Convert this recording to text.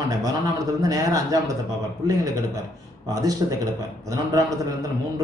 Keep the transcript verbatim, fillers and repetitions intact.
பதினொன்றாம் இடத்துல இருந்து நேரா அஞ்சாம் இடத்தை பார்ப்பார், பிள்ளைங்களை கெடுப்பார், அதிர்ஷ்டத்தை கெடுப்பார். பதினொன்றாம் இடத்துல இருந்து மூன்று.